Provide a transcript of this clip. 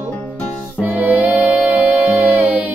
Say.